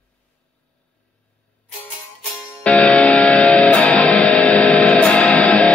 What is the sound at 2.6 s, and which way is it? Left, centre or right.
Music, left.